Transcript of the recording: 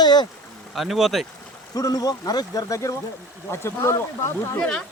అన్ని పోతాయి. చూడు నువ్వు నరేష్ జర దగ్గర పో. ఆ చెప్పులు, బూట్లు.